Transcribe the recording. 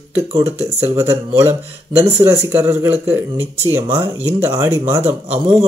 விட்டு கொடுத்து செல்வதன் மூலம் தனுசு ராசிக்காரர்களுக்கு நிச்சயமா இந்த ஆடி மாதம் அமோக.